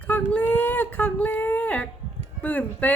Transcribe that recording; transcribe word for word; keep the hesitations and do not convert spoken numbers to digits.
ครั้งแรก ครั้งแรก ตื่นเต้น